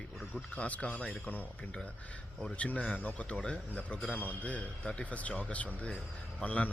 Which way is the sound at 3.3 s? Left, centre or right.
Centre.